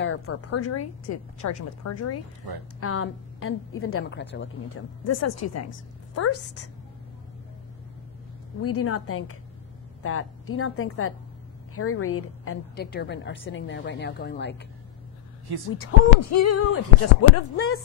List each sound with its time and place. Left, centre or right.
0.0 s a woman's voice: left
8.6 s a woman's voice: left
15.8 s a woman's voice: left